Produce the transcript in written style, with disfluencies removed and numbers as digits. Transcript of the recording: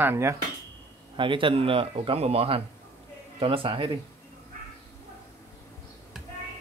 Hàn nhá, hai cái chân ổ cắm của mỏ hàn cho nó xả hết đi.